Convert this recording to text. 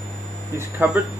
This cupboard.